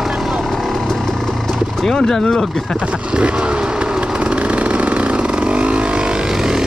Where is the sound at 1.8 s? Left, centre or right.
Centre.